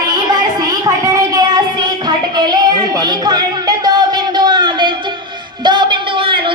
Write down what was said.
برسی کھٹن گیا سی، کھٹ کے لیاندی کھنڈ۔ دو بندوآں نوں۔